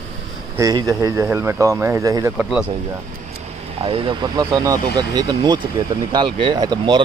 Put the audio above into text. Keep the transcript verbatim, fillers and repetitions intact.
हे ही जे हे जे हेलमेटवा में हे जे हे जे कटलस हे जा आ ये जब कटलस ना तो ओकरा हे के नोच के तो निकाल के आ तो मर।